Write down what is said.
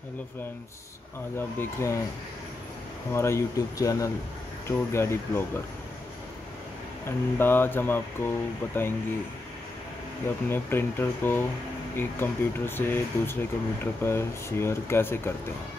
Hello friends, आज आप देख रहे हैं हमारा YouTube channel चोर गैडी ब्लॉगर। एंड आज हम आपको बताएंगे कि अपने प्रिंटर को एक कंप्यूटर से दूसरे कंप्यूटर पर शेयर कैसे करते हैं।